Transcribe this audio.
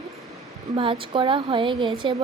ভাঁজ করা হয়ে গেছে।